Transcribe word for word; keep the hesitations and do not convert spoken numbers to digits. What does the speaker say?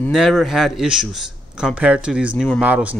Never had issues compared to these newer models.